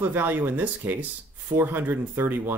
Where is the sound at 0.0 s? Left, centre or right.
Right.